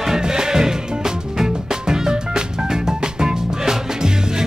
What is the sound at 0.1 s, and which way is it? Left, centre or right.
Music, centre.